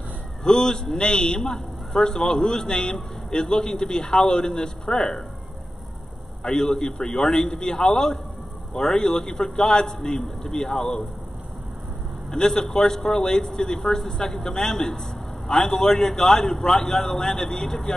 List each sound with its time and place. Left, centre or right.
0.4 s a man's voice: left
6.4 s a man's voice: centre
12.3 s a man's voice: centre